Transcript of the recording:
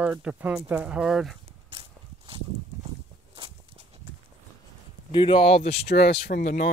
To pump that hard due to all the stress from the